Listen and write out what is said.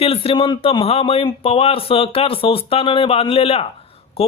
श्रीमंत महामहिम पवार सहकार संस्थानाने बांधलेल्या.